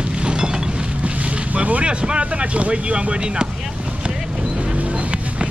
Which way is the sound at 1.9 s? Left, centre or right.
Right.